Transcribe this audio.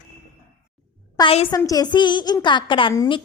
పాయసం చేసి ఇంకా అక్కడ అన్ని.